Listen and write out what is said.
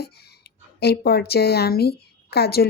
এই পর্যায়ে আমি কাজল।